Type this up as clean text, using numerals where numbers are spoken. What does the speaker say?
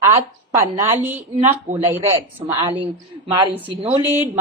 At panali na kulay red. So maaring sinulid,